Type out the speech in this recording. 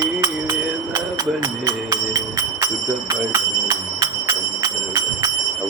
வேலவனே சுடபழம் தந்தவன்.